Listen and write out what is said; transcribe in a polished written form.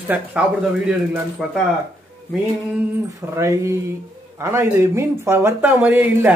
சாப்பிட்றத வீடியோ எடுக்கலான்னு பார்த்தா மீன் ஃப்ரை. ஆனால் இது மீன் வறுத்தா மாதிரியே இல்லை.